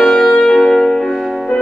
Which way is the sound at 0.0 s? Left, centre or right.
Centre.